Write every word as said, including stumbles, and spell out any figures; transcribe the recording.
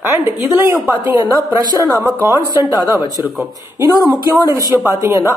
And இதுலயும் பாத்தீங்கன்னா பிரஷரை நாம கான்ஸ்டன்டா தான் வச்சிருக்கோம். இன்னொரு முக்கியமான விஷயம் பாத்தீங்கன்னா,